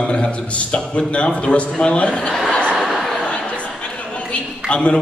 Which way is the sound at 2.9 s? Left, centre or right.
Centre.